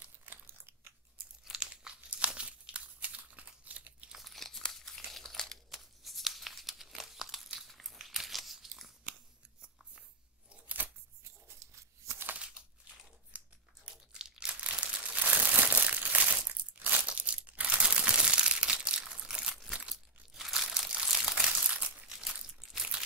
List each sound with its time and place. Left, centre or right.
0.0 s crunch: right
1.4 s crunch: centre
2.0 s crumpling: centre
4.1 s tearing: centre
9.6 s a sound: centre
10.5 s scissors: right
12.1 s a sound: right
12.4 s crumpling: centre
22.0 s crumpling: centre